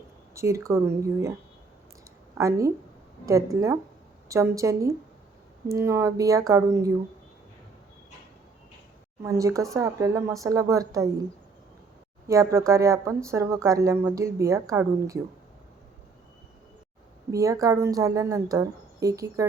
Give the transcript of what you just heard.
चीर करून घेऊया आणि त्यातल्या चमच्यानी बिया काढून घेऊ, म्हणजे कसं आपल्याला मसाला भरता येईल. या प्रकारे आपण सर्व कारल्यामधील बिया काढून घेऊ. बिया काढून झाल्यानंतर एकीकडे.